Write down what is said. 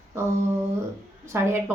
8:30.